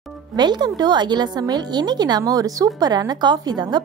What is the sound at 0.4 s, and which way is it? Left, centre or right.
A woman's voice, right.